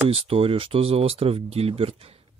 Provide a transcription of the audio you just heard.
Историю, что за остров Гильберт.